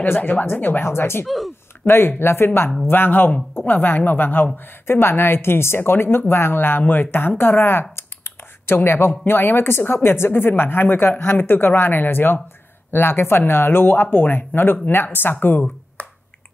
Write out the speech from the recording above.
Nó dạy cho bạn rất nhiều bài học giá trị. Đây là phiên bản vàng hồng, cũng là vàng nhưng mà vàng hồng. Phiên bản này thì sẽ có định mức vàng là 18 carat. Trông đẹp không? Nhưng mà anh em biết cái sự khác biệt giữa cái phiên bản 24 carat này là gì không? Là cái phần logo Apple này nó được nạm xà cừ.